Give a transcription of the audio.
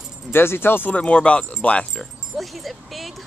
Desi, tell us a little bit more about Blaster. Well, he's a big,